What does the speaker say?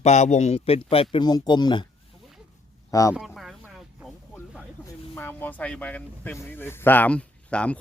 ป่าวงเป็นไปเป็นวงกลมนะ ครับ ตอนมามาสองคนหรือเปล่าเอ๊ะทำไมมามอไซค์มากันเต็มนี้เลย สาม